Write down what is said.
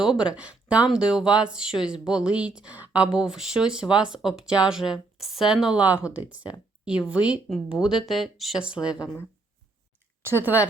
Добре, там, де у вас щось болить або щось вас обтяжує, все налагодиться, і ви будете щасливими. Четверте.